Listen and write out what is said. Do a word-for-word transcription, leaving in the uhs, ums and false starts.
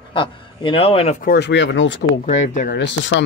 Huh. You know, and of course we have an old school Gravedigger. This is from